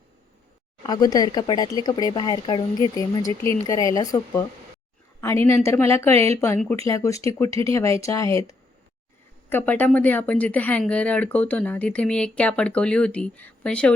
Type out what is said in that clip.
अगोदर कपाटातले कपडे बाहेर काढून घेते, म्हणजे क्लीन करायला सोपं आणि नंतर मला कळेल पण कुठल्या गोष्टी कुठे ठेवायच्या आहेत. कपाटामध्ये आपण जिथे हँगर अडकवतो ना, तिथे मी एक कॅप अडकवली होती, पण शेवटी.